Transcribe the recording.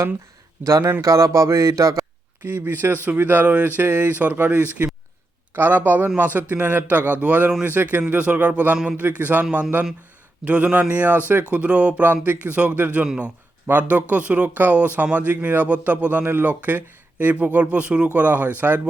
জানেন কারা পাবে এই টাকা? কি বিশেষ সুবিধা রয়েছে এই সরকারি স্কিম? কারা পাবেন মাসে 3000 টাকা? 2019-এ কেন্দ্রীয় সরকার প্রধানমন্ত্রী কিষাণ মানধন যোজনা নিয়ে আসে ক্ষুদ্র ও প্রান্তিক কৃষকদের জন্য। বার্ধক্য সুরক্ষা ও সামাজিক নিরাপত্তা প্রদানের লক্ষ্যে এই প্রকল্প শুরু করা হয়। 60।